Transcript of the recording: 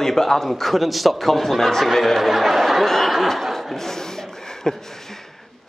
You, but Adam couldn't stop complimenting me earlier.